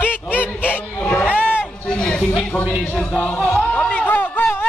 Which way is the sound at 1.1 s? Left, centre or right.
Left.